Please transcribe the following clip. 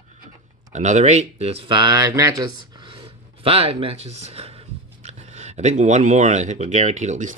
Another 8. There's 5 matches. 5 matches. I think one more, and I think we're guaranteed at least